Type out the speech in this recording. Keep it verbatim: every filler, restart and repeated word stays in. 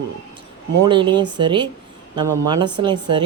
மூளையிலையும் சரி, நம்ம மனசுலையும் சரி.